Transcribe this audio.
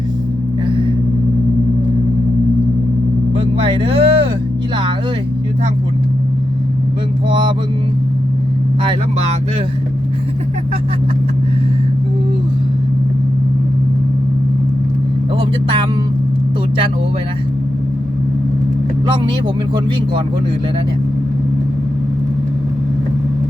เบิ่งไว้เด้ออีหล่าเอ้ยอยู่ทางพุ่น เบิ่งพอเบิ่ง อ้ายลำบากเด้อ แล้วผมจะตามตูดจานโอไปนะ ร่องนี้ผมเป็นคนวิ่งก่อนคนอื่นเลยนะเนี่ย